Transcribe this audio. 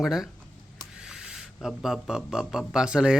కూడా. అబ్బా అబ్బా అబ్బా అబ్బా, అసలే.